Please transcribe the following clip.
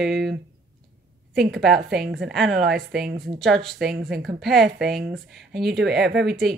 think about things and analyze things and judge things and compare things, and you do it at a very deep